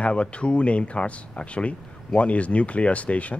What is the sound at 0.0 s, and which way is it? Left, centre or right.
Speech, left.